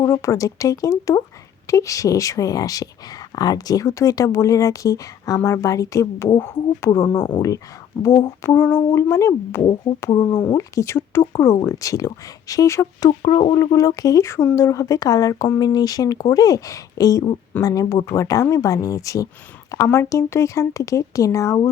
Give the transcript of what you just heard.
পুরো প্রজেক্টটাই কিন্তু ঠিক শেষ হয়ে আসে। আর যেহেতু এটা বলে রাখি, আমার বাড়িতে বহু পুরনো উল, বহু পুরনো উল মানে বহু পুরনো উল, কিছু টুকরো উল ছিল, সেই সব টুকরো উলগুলোকেই সুন্দরভাবে কালার কম্বিনেশন করে এই মানে বটুয়াটা আমি বানিয়েছি। আমার কিন্তু এখান থেকে কেনা উল।